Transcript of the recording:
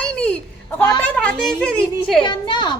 হঠাৎ হাতে এসে দিচ্ছে। না।